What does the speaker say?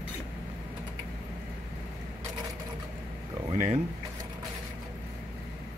Going in.